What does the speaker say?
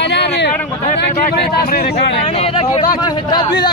دا دوی.